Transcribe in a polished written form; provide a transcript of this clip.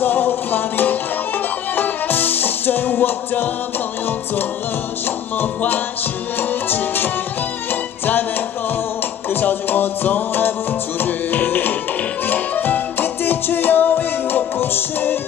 So funny，对我的朋友做了什么坏事情，在背后有小心我从来不出去。你的确有意，我不是。